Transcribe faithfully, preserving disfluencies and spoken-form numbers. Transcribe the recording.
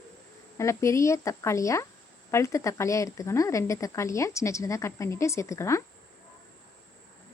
நல்லா பெரிய தக்காளியாக, பழுத்த தக்காளியாக எடுத்துக்கணும். ரெண்டு தக்காளியாக சின்ன சின்னதாக கட் பண்ணிவிட்டு சேர்த்துக்கலாம்.